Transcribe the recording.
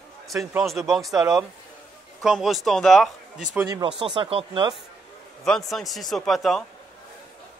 C'est une planche de bank slalom, cambre standard, disponible en 159, 25,6 au patin.